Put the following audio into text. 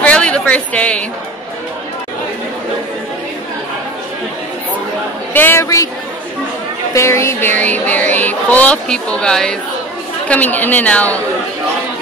Barely the first day. Very, very, very, very full of people, guys. Coming in and out.